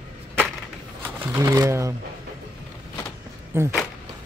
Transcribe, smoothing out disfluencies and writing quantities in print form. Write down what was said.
The